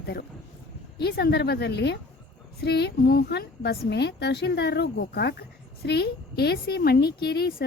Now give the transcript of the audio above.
ಈ ಸಂದರ್ಭದಲ್ಲಿ Shri Mohan Basme, ತಹಶೀಲ್ದಾರರು Gokak, Shri AC Mannikeri.